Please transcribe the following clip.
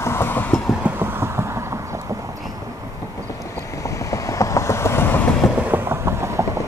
(no speech)